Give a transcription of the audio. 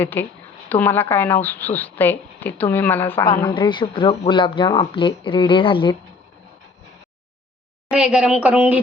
देते. तुम्हाला काय नाव सुचतंय ते तुम्ही मला सांगा. पांढरे शुभ्र गुलाबजाम आपले रेडी झालेत. हे गरम करून.